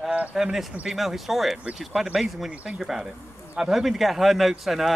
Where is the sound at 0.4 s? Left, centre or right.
Centre.